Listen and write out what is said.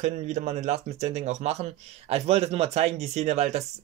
Können wieder mal eine Last Man Standing auch machen. Aber ich wollte das nur mal zeigen, die Szene, weil das